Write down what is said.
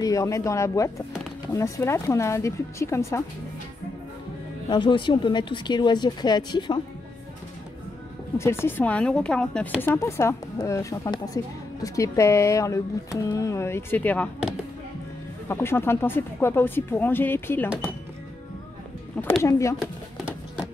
Les remettre dans la boîte. On a ceux-là, puis on a des plus petits comme ça. Alors je vois aussi, on peut mettre tout ce qui est loisirs créatifs. Hein. Donc celles-ci sont à 1,49 €. C'est sympa ça. Je suis en train de penser tout ce qui est perles, boutons, etc. Après, je suis en train de penser pourquoi pas aussi pour ranger les piles. En tout cas, j'aime bien.